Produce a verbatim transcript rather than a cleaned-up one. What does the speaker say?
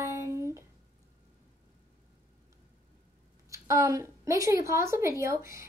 And um, make sure you pause the video.